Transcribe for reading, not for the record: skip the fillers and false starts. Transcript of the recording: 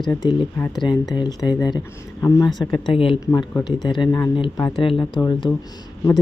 ಇರೋದು ಇಲ್ಲಿ ಪಾತ್ರೆ ಅಂತ ಹೇಳ್ತಾ ಇದ್ದಾರೆ. ಅಮ್ಮ ಸಖತ್ತಾಗಿ ಹೆಲ್ಪ್ ಮಾಡಿಕೊಟ್ಟಿದ್ದಾರೆ. ನಾನೆಲ್ಲಿ ಪಾತ್ರೆ ಎಲ್ಲ ತೊಳೆದು. ಅದು.